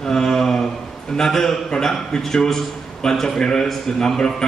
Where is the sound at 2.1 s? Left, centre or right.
Centre.